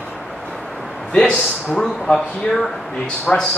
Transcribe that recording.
This group up here, the expressed